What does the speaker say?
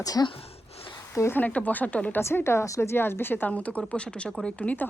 আছে। তো এখানে একটা বসার টয়লেট আছে, এটা আসলে যে আসবে সে তার মতো করে পয়সা টয়সা করে একটু নিতে।